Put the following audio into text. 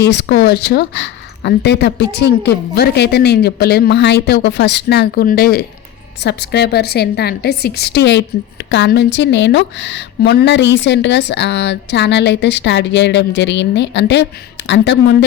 తీసుకోవచ్చు, అంతే తప్పించి ఇంకెవ్వరికైతే నేను చెప్పలేదు. మహా అయితే ఒక ఫస్ట్ నాకు ఉండే సబ్స్క్రైబర్స్ ఎంత అంటే 68 కాడ నుంచి నేను మొన్న రీసెంట్గా ఛానల్ అయితే స్టార్ట్ చేయడం జరిగింది. అంటే అంతకుముందే.